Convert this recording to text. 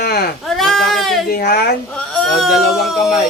Aray! Nagkakaintindihan? O, dalawang kamay.